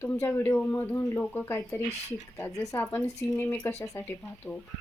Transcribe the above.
तुमच्या व्हिडिओमधून लोक काहीतरी शिकतात. जसं आपण सिनेमे कशासाठी पाहतो?